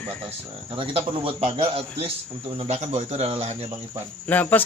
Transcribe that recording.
Batas. Karena kita perlu buat pagar at least untuk menandakan bahwa itu adalah lahannya Bang Ipan. Nah, pas.